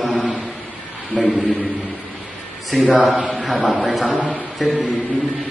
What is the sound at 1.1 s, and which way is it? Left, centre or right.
Speech, centre.